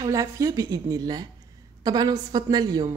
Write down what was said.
والعافية بإذن الله. طبعا وصفتنا اليوم.